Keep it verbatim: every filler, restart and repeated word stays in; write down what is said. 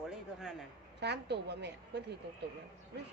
เลยตัวห่าน่ะ สามตัวบ่แม่เพิ่นถือตรงๆนะหรือ